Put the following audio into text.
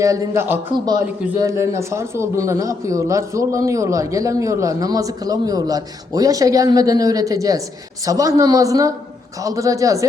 Geldiğinde akıl balik üzerlerine farz olduğunda ne yapıyorlar? Zorlanıyorlar, gelemiyorlar, namazı kılamıyorlar. O yaşa gelmeden öğreteceğiz. Sabah namazına kaldıracağız.